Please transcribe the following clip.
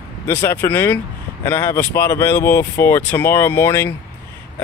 This afternoon, and I have a spot available for tomorrow morning.